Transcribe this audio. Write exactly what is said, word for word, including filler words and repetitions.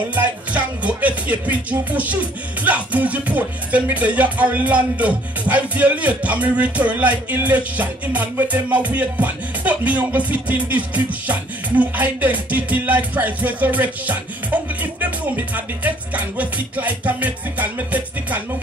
Like Django escaping through bushes. Last news report, send me there Orlando. Five years later, me return like election. Him man with them a wait pan, but me uncle fit in description. New identity like Christ's resurrection. Uncle, if them know me at the ex-con, we sick like a Mexican, me Texican, me.